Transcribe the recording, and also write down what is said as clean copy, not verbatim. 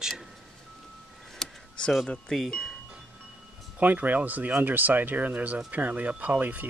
So that the point rail is the underside here, and there's apparently a polyfuse